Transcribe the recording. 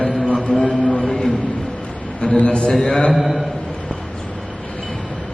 Bismillahirrahmanirrahim. Adalah saya.